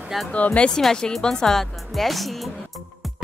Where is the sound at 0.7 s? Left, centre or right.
Centre.